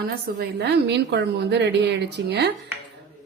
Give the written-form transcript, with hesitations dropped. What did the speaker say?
சுவையில் மீன் குழம்பு வந்து ரெடி ஆயிடுச்சுங்க.